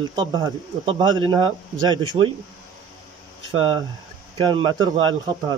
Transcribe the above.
الطبة هذه لأنها زايدة شوي، فكان معترضة على الخط هذا.